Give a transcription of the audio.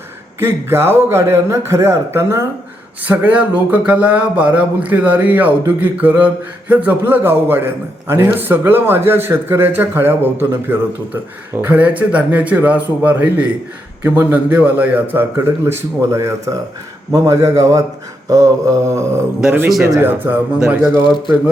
की गावगाड्यांना खऱ्या अर्थानं सगळ्या लोककला, बाराबुलतेदारी, औद्योगिकरण हे जपलं गावगाड्यानं आणि हे सगळं माझ्या शेतकऱ्याच्या खळ्याभोवतानं फिरत होतं. खळ्याची धान्याची रास उभा राहिली की मग नंदेवाला याचा, कडक लक्ष्मीवाला याचा, मग माझ्या गावात वासुदेव दरवेश याचा. याचा, मग माझ्या गावात.